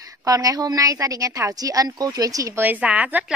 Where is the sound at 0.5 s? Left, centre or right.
Right.